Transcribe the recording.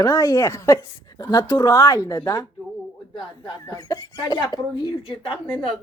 Якось натуральне, да? Іду, да. Та я провірю, чи там не на.